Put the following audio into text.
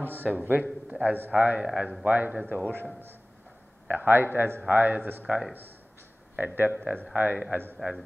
A width as high, as wide as the oceans, a height as high as the skies, a depth as high as